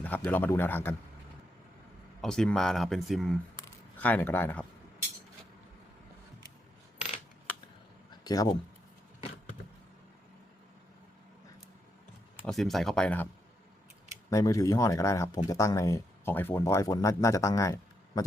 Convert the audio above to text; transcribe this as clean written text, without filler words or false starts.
นะครับ เดี๋ยวเรามาดูแนวทางกัน เอาซิมมานะครับ เป็นซิม ค่ายไหนก็ได้นะครับ โอเคครับผม เอาซิมใส่เข้าไปนะครับ ในมือถือยี่ห้อไหนก็ได้นะครับ ผมจะตั้งในของ iPhone เพราะ iPhone น่าจะตั้งง่ายมัน